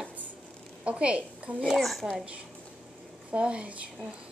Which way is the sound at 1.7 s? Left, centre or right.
Centre.